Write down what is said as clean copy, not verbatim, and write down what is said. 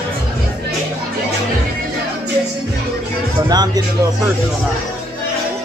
So now I'm getting a little personal now.